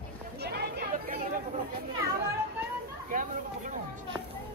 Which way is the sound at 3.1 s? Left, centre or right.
Right.